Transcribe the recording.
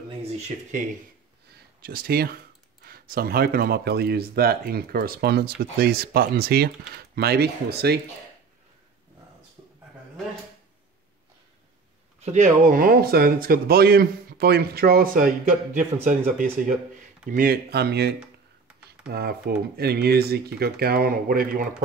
An easy shift key just here. So I'm hoping I might be able to use that in correspondence with these buttons here. Maybe, we'll see. Let's put it back over there. So yeah, all in all, so it's got the volume controller. So you've got different settings up here. So you've got your mute, unmute, for any music you got going or whatever you want to